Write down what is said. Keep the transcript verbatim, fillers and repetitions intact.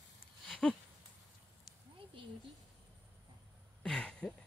Hi, baby.